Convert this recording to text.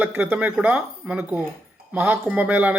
క్రితమే కూడా మనకు మహాకుంభమేళా.